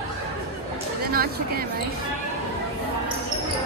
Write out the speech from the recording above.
Is it not chicken and rice?